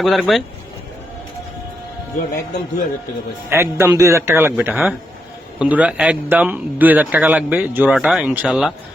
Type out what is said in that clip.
তারেক ভাই? জোড়াটা একদম 2000 টাকা ভাই। একদম 2000 টাকা লাগবে এটা। হ্যাঁ বন্ধুরা, একদম 2000 টাকা লাগবে জোড়াটা ইনশাল্লাহ।